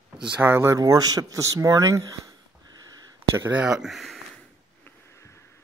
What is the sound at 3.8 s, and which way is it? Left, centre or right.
Speech, centre.